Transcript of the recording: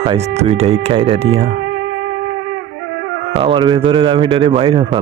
আজ দুইটাই কাইরা দিয়া আমার ভেতরের আমিটারে মাইরা।